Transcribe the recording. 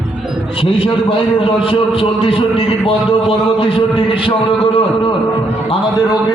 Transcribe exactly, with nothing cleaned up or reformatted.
সেই সাথে বাইরের দর্শক, চলতি শোর টিকিট বন্ধ, পরবর্তী শোর টিকিট সংগ্রহ করুন। আমাদের।